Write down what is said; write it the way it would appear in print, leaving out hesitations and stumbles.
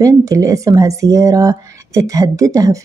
البنت اللي اسمها سييرا تهددها.